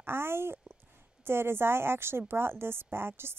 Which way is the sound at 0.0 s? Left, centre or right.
Right.